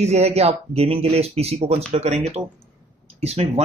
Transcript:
चीज़ यह है कि आप गेमिंग के लिए इस पीसी को कंसिडर करेंगे तो इसमें।